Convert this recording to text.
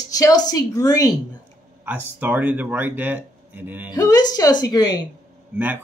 Chelsea Green. I started to write that, and then... Who is Chelsea Green? Matt.